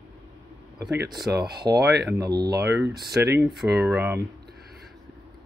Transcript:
I think it's a high and the low setting for.